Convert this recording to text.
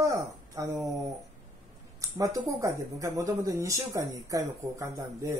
はマット交換ってもともと2週間に1回の交換なんで。